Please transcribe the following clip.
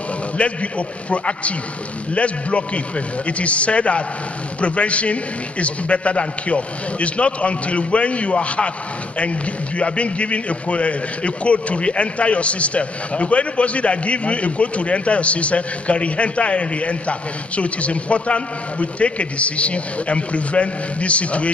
Let's be proactive. Let's block it. It is said that prevention is better than cure. It's not until when you are hacked and you are being given a code to re-enter your system. Because anybody that give you a code to re-enter your system can re-enter and re-enter. So it is important we take a decision and prevent this situation.